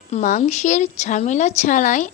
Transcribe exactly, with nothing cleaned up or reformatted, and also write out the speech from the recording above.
মাংসের ঝামেলা ছাড়াই।